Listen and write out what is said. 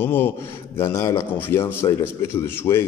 Cómo ganar la confianza y respeto de suegra.